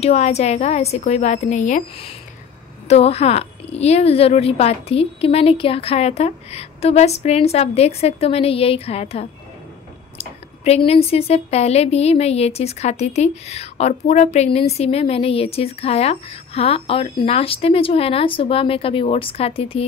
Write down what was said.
Video आ जाएगा, ऐसी कोई बात नहीं है। तो हाँ, ये ज़रूरी बात थी कि मैंने क्या खाया था। तो बस फ्रेंड्स आप देख सकते हो मैंने यही खाया था। प्रेगनेंसी से पहले भी मैं ये चीज़ खाती थी और पूरा प्रेगनेंसी में मैंने ये चीज़ खाया। हाँ, और नाश्ते में जो है ना, सुबह मैं कभी ओट्स खाती थी।